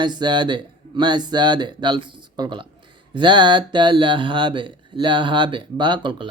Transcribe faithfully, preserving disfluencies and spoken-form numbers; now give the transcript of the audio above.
মাসাদে, মাসাদে, দাল কলকলা। যাতা লাহাবে, লাহাবে, বা কলকলা।